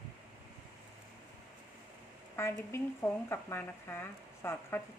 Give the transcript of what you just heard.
ปลายริบบิ้นโค้งกลับมานะคะ สอดเข้าที่